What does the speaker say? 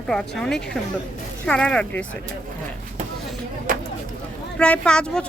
আছে, অনেক সুন্দর সারারা ড্রেস এটা। প্রায় 5 বছর।